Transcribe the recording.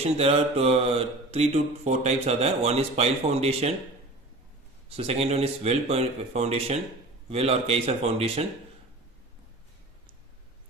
There are 3 to 4 types are there. One is pile foundation. So second one is well foundation, well or caisson foundation.